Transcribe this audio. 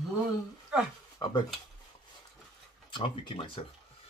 I beg. I have to kill myself.